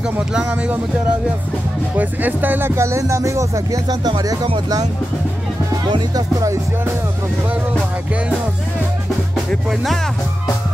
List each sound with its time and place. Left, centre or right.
2.0 s speech: right
3.9 s speech: right
5.9 s speech: right
9.5 s music: centre